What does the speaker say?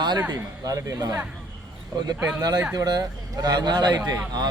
നാല് ടീം. നാല് ടീമല്ലേ? അപ്പോൾ ഇത് പെരുന്നാളായിട്ട് ഇവിടെ ഒരു പെരുന്നാളായിട്ട്.